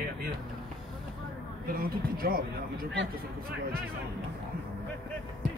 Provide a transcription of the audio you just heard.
Capito? Erano tutti giovani, la maggior parte sono questi qua che ci sono. Madonna mia.